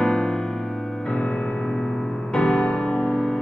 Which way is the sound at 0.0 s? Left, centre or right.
Centre.